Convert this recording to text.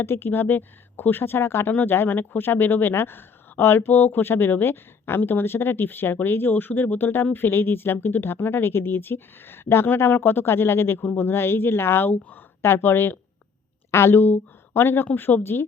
কীভাবে খোসা ছাড়া কাটানো যায়, মানে খোসা বেরোবে না, অল্প খোসা বেরোবে। আমি তোমাদের সাথে একটা টিপস শেয়ার করি। এই যে ওষুধের বোতলটা আমি ফেলেই দিয়েছিলাম, কিন্তু ঢাকনাটা রেখে দিয়েছি। ঢাকনাটা আমার কত কাজে লাগে দেখুন বন্ধুরা। এই যে লাউ, তারপরে আলু, অনেক রকম সবজি।